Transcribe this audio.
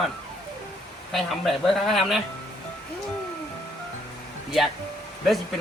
ไข่หำแบบเบิ้งไข่หำนะ อยากเดี๋ยวสิเป็น